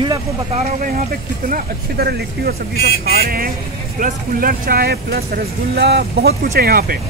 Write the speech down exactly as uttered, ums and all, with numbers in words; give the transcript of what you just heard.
आपको बता रहा होगा यहाँ पे कितना अच्छी तरह लिट्टी और सब्जी सब खा रहे हैं, प्लस कुल्हड़ चाय, प्लस रसगुल्ला, बहुत कुछ है यहाँ पे।